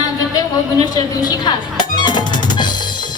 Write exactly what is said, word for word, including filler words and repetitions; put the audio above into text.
गते हो विनश्यतु खास।